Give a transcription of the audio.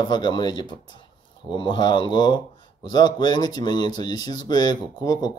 Yavaga muri Egiputa. Uwo muhango uzakubere nk'ikimenyetso gishyizwe ku kuboko.